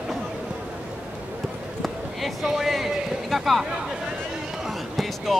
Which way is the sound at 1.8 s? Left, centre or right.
Centre.